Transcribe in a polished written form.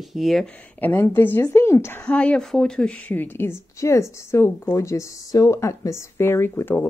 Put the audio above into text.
Here. And then there's just the entire photo shoot is just so gorgeous, so atmospheric with all